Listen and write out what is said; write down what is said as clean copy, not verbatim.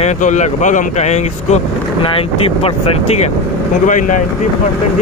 हैं तो लगभग हम कहेंगे इसको 90%, ठीक है, क्योंकि भाई 90% ही।